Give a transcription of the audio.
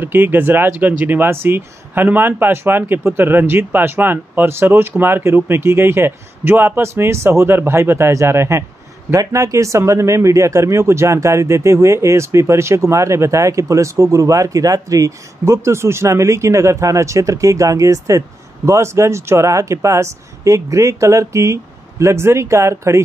के गजराजगंज निवासी हनुमान पासवान के पुत्र रंजीत पासवान और सरोज कुमार के रूप में की गई है, जो आपस में सहोदर भाई बताए जा रहे हैं। घटना के संबंध में मीडिया कर्मियों को जानकारी देते हुए एएसपी परिचय कुमार ने बताया कि पुलिस को गुरुवार की रात्रि गुप्त सूचना मिली कि नगर थाना क्षेत्र के गांगे स्थित गौसगंज चौराहा के पास एक ग्रे कलर की लग्जरी कार खड़ी।